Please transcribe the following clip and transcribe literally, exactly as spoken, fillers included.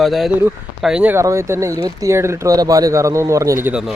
അതായത് ഒരു കഴിഞ്ഞ കറവയിൽ തന്നെ ഇരുപത്തിയേഴ് ലിറ്റർ വരെ പാല് കറന്നു എന്ന് പറഞ്ഞ് എനിക്ക് തന്നു.